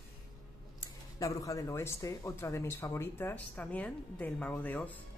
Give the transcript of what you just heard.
La Bruja del Oeste, otra de mis favoritas también, del Mago de Oz.